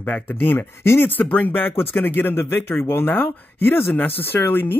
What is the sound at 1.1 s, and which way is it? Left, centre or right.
Speech, left.